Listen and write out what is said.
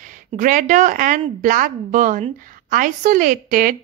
Greder and Blackburn isolated